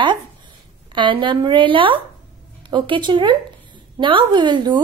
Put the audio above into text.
An umbrella. Okay children, now we will do